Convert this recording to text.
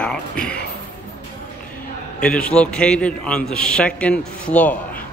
It is located on the second floor.